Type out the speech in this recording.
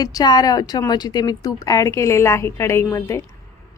4 चम्मच इथे मी तूप ॲड केलेलं आहे कढईमध्ये.